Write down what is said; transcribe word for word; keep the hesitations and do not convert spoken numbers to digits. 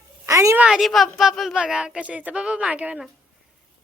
आणि माझे पप्पा पण बघा कसे दिसतात. पप्पा, मागे ना.